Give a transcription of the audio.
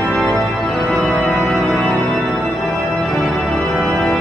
(no speech)